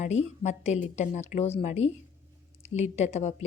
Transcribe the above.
ಮಾಡಿ ಮತ್ತೆ ಲಿಡ್ಡನ್ನು ಕ್ಲೋಸ್ ಮಾಡಿ, ಲಿಡ್ ಅಥವಾ.